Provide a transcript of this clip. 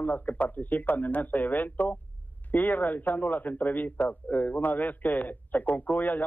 Las que participan en ese evento y realizando las entrevistas. Una vez que se concluya ya.